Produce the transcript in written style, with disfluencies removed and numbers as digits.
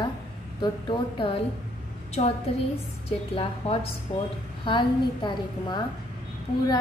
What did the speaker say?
તો ટોટલ 34 જેટલા હોટસ્પોટ હાલની તારીખમાં પૂરા.